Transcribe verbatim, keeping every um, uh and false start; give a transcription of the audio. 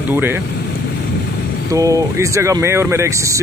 दूर है। तो इस जगह मैं और मेरे एक शिष्य।